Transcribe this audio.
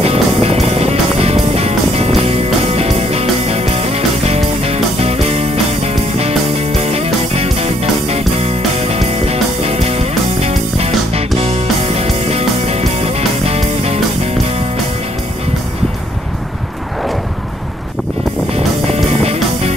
(no speech)